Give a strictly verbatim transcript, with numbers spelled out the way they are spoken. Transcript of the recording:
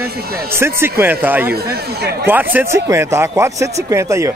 cento e cinquenta aí, ó. quatrocentos e cinquenta, ah, quatrocentos e cinquenta aí, ó.